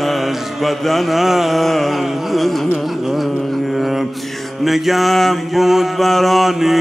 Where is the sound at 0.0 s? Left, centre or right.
Centre.